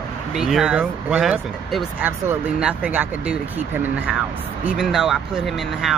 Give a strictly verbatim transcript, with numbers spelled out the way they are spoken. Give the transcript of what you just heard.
A year ago? What happened? Was, it was absolutely nothing I could do to keep him in the house. Even though I put him in the house.